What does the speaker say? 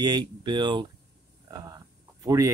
Build, 48.